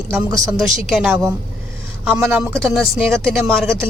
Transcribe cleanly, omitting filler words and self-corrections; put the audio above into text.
നമുക്ക് സന്തോഷിക്കാനാവും. അമ്മ നമുക്ക് തന്ന സ്നേഹത്തിന്റെ മാർഗത്തിൽ.